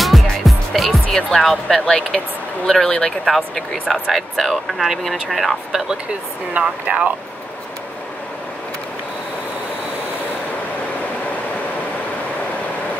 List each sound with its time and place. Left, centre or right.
0.0 s music: centre
1.7 s speech: centre
4.1 s speech: centre
6.6 s speech: right
6.9 s speech: right